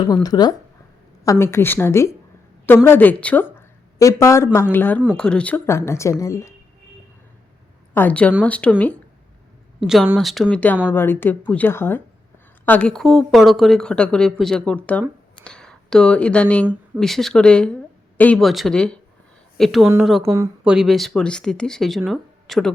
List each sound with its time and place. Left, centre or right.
0.0 s a woman's voice: centre
7.9 s speech: centre
9.8 s speech: centre
20.3 s speech: centre
20.7 s speech: centre